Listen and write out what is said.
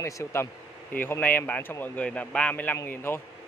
Này siêu tầm. Thì hôm nay em bán cho mọi người là 35.000 thôi.